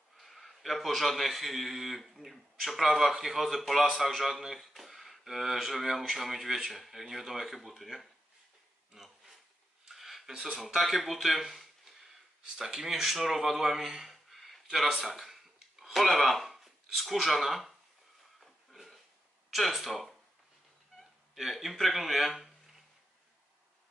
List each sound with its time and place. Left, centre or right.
0.2 s a man's voice: centre
8.9 s a sound: centre
10.8 s speech: centre
14.9 s speech: centre
15.1 s a sound: centre
19.5 s a man's voice: centre
21.0 s cat: centre